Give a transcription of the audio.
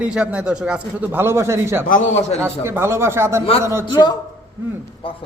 হিসাব নাই দর্শক, আজকে শুধু ভালোবাসার হিসাব। ভালোবাসার হিসাব। আজকে ভালোবাসা আদান প্রদান হচ্ছে। মাত্র।